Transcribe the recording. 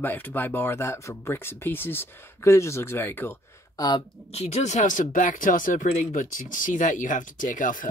Might have to buy more of that from Bricks and Pieces, because it just looks very cool. She does have some back torso printing, but to see that you have to take off her